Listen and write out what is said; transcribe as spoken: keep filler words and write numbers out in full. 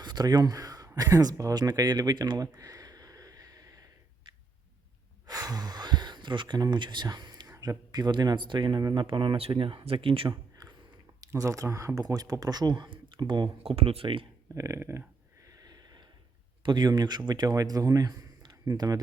Втроём з багажника еле витягнули. Фу, трошки намучився. Вже пів одинадцятої, напевно, на сьогодні закінчу. Завтра або когось попрошу, або куплю цей е, подъёмник, щоб витягувати двигуни. Він там.